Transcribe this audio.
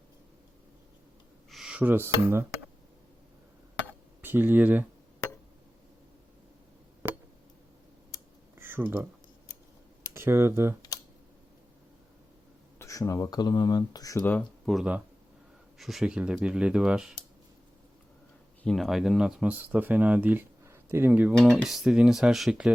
Şurasında pil yeri. Şurada kağıdı. Tuşuna bakalım hemen. Tuşu da burada. Şu şekilde bir ledi var. Yine aydınlatması da fena değil. Dediğim gibi bunu istediğiniz her şekle